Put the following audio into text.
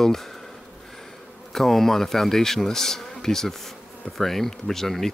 Comb on a foundationless piece of the frame, which is underneath.